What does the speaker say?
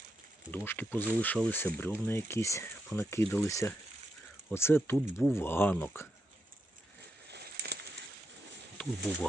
Дошки позалишалися, бревна якісь понакидалися. Оце тут був ганок. Тут був.